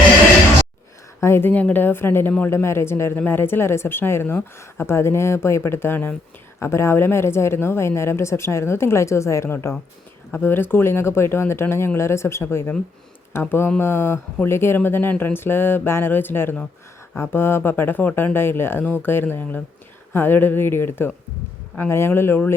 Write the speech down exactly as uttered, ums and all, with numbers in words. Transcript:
ആ ഇത് ഞങ്ങളുടെ ഫ്രണ്ടിന്റെ മോളുടെ മാരേജ് ഉണ്ടായിരുന്നു. മാരേജ് അല്ല, റിസപ്ഷൻ ആയിരുന്നു. അപ്പോൾ അതിന് പോയപ്പെടുത്താണ്. അപ്പോൾ രാവിലെ മാരേജ് ആയിരുന്നു, വൈകുന്നേരം റിസപ്ഷൻ ആയിരുന്നു. തിങ്കളാഴ്ച ദിവസമായിരുന്നു കേട്ടോ. അപ്പോൾ ഇവർ സ്കൂളിൽ നിന്നൊക്കെ പോയിട്ട് വന്നിട്ടാണ് ഞങ്ങൾ റിസപ്ഷൻ പോയത്. അപ്പം ഉള്ളിൽ കയറുമ്പോൾ തന്നെ എൻട്രൻസിൽ ബാനർ വെച്ചിട്ടുണ്ടായിരുന്നു. അപ്പോൾ പപ്പയുടെ ഫോട്ടോ ഉണ്ടായില്ല, അത് നോക്കുമായിരുന്നു ഞങ്ങൾ. അതോടെ വീഡിയോ എടുത്തു. അങ്ങനെ ഞങ്ങൾ ഉള്ളിൽ.